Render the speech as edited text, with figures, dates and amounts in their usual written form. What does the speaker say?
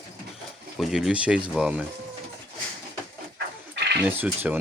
Поділюся і з вами. Несуться вони.